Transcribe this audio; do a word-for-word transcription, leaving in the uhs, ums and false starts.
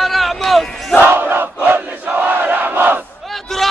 مصر، ثورة في كل شوارع مصر. اضرب.